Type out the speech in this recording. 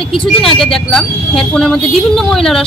কিছুদিন আগে দেখলাম হেডফোনের মধ্যে বিভিন্ন মহিলারা।